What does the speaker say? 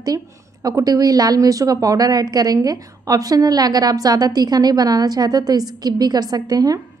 और कुटी हुई लाल मिर्चों का पाउडर ऐड करेंगे। ऑप्शनल, अगर आप ज़्यादा तीखा नहीं बनाना चाहते तो स्किप भी कर सकते हैं।